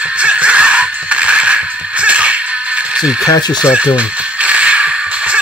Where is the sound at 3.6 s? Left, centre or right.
Right.